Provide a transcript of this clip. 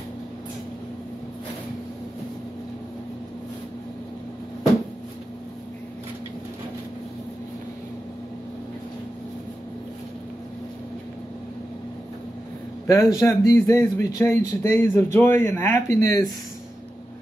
Be'ez Hashem, these days we change to days of joy and happiness.